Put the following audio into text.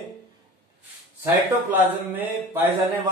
Cytoplasm में पाए जाने।